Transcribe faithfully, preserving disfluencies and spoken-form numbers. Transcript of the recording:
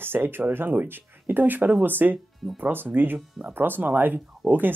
sete horas da noite. Então eu espero você no próximo vídeo, na próxima live, ou quem